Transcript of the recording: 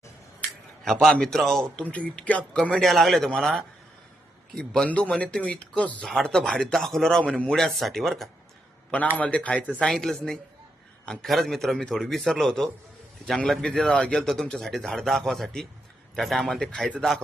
ह्या पहा मित्र, तुमच्या इतक्या कमेंट यायला लागल्या तुम्हाला की बंधू म्हणे तुम्ही इतकं झाड तर भारी दाखवलं राव म्हणे मुळ्यासाठी बरं का, पण आम्हाला ते खायचं सांगितलंच नाही. आणि खरंच मित्र, मी थोडं विसरलो होतो. ते जंगलात मी गेलतो तुमच्यासाठी झाड दाखवासाठी, त्या टायमाला ते खायचं दाखव.